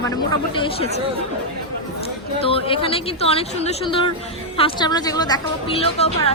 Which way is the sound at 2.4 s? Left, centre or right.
Centre.